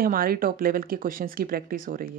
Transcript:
हमारी top level के questions की प्रैक्टिस हो रही है।